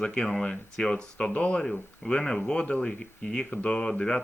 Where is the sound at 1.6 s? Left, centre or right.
Centre.